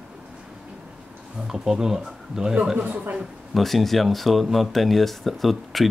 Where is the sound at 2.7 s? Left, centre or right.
Right.